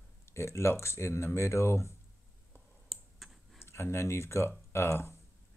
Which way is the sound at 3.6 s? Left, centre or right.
Left.